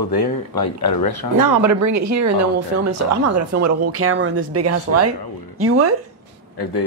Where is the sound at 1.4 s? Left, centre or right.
Right.